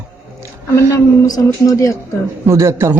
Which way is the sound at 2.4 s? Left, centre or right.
Right.